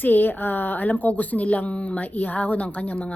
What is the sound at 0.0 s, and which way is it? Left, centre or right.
A woman's voice, left.